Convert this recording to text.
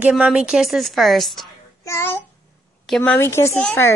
Give mommy kisses first. No. Give mommy kisses first.